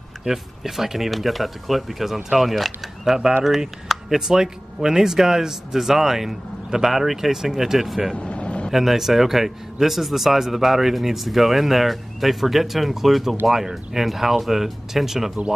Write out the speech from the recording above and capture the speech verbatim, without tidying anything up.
If, if I can even get that to clip, because I'm telling you, that battery, it's like when these guys design the battery casing, it did fit. And they say, okay, this is the size of the battery that needs to go in there. They forget to include the wire and how the tension of the wire.